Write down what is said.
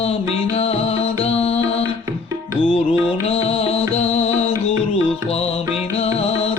Swaminatha, Gurunatha Guru Swaminatha.